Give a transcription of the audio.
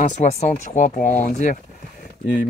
1,60 je crois pour en dire. Il